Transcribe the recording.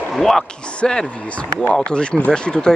Jaki serwis! Wow, to żeśmy weszli tutaj.